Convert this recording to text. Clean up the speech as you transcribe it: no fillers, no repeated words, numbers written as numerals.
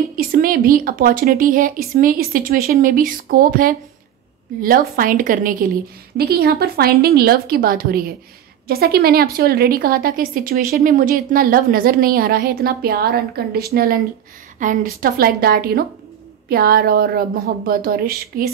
इसमें भी अपॉर्चुनिटी है, इसमें इस सिचुएशन में भी स्कोप है लव फाइंड करने के लिए। देखिए यहाँ पर फाइंडिंग लव की बात हो रही है। जैसा कि मैंने आपसे ऑलरेडी कहा था कि इस सिचुएशन में मुझे इतना लव नज़र नहीं आ रहा है, इतना प्यार, unconditional and stuff like that, प्यार और मोहब्बत और इश्क, ये।